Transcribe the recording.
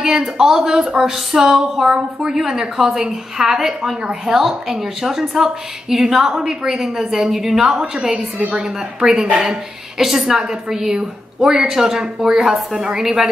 All of those are so horrible for you and they're causing havoc on your health and your children's health. You do not want to be breathing those in. You do not want your babies to be breathing it in. It's just not good for you or your children or your husband or anybody.